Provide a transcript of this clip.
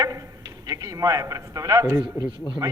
Який має представляти Руслан.